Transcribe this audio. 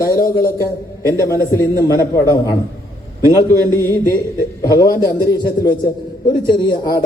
ഡയലോഗുകളൊക്കെ എന്റെ മനസ്സിൽ ഇന്നും മനഃപ്പാഠമാണ്. നിങ്ങൾക്ക് വേണ്ടി ഈ ഭഗവാന്റെ അന്തരീക്ഷത്തിൽ വെച്ച് ഒരു ചെറിയ ആ.